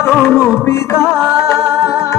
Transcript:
পরম পিতা।